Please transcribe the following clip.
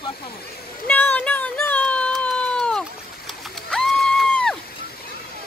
No, no, no! Ah!